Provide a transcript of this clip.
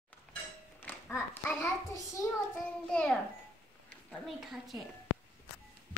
I have to see what's in there. Let me touch it.